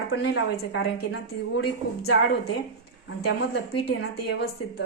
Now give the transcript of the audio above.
पण नाही लावायचं, कारण की ना ती वडी खूप जाड होते आणि त्यामधलं पीठ आहे ना ते व्यवस्थित.